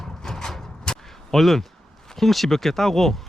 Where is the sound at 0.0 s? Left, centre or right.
Centre.